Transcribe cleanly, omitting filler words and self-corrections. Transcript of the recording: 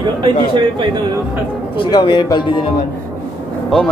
Ay, di siya rin pa ito, no? Kasi ikaw, may balde din naman. Oh,